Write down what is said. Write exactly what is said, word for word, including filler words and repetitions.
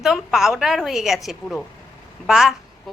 একদম পাউডার হয়ে গেছে পুরো। বাহ।